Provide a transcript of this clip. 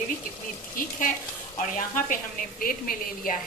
Gravy कितनी ठीक है। और यहाँ पे हमने प्लेट में ले लिया।